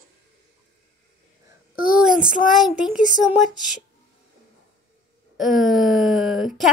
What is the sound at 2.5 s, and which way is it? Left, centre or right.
A child's voice, centre.